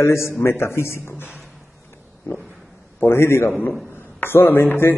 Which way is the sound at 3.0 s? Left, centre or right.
Left.